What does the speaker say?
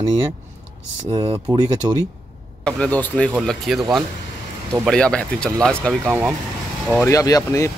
है पूड़ी कचौरी। अपने दोस्त ने खोल रखी है दुकान, तो बढ़िया बेहतरीन चल रहा है इसका भी काम वाम। और यह भी अपनी।